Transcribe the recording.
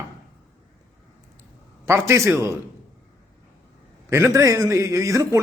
Purchase ചെയ്തത്. പിന്നെന്തിനാ ഇതിന്?